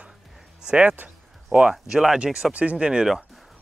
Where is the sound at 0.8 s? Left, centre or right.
Right.